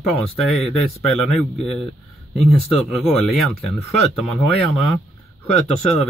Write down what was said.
Japanskt, det spelar nog ingen större roll egentligen. Sköter man hojarna, sköter service.